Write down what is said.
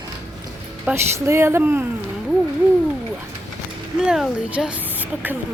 Başlayalım. Woo. Neler alacağız? Bakalım.